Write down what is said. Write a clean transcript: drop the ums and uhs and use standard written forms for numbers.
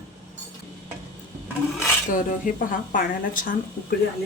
तर हे पहा, पाण्याला छान उकळी आली.